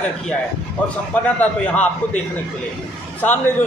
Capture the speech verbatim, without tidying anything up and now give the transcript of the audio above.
किया है और संपन्नता तो यहाँ आपको देखने को मिलेगी। सामने जो।